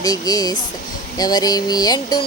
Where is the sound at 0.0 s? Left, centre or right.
Centre.